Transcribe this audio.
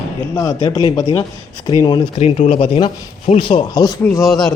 எல்லா தேட்டர்லையும் பார்த்தீங்கன்னா screen 1 screen 2வில் பார்த்தீங்கன்னா full show, Housefull show தான்.